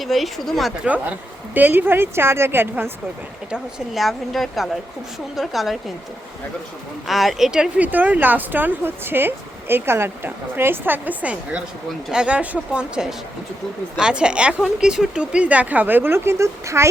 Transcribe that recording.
Delivery শুধুমাত্র delivery charge আগে advance করবেন। এটা হচ্ছে ল্যাভেন্ডার কালার, খুব সুন্দর কালার কিন্তু। আর এটার ভিতর লাস্ট অন হচ্ছে এই কালারটা, প্রাইস থাকবে সেম 1150। 1150। কিছু টু পিস। আচ্ছা, এখন কিছু টু পিস দেখাবো। এগুলো কিন্তু থাই।